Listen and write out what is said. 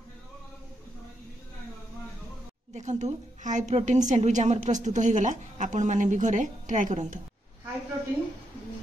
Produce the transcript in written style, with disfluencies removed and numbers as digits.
ଦେଖନ୍ତୁ, high protein sandwich ଆମର ପ୍ରସ୍ତୁତ ହୋଇଗଲା। ଆପଣମାନେ ବି ଘରେ ଟ୍ରାଏ କରନ୍ତୁ। High protein.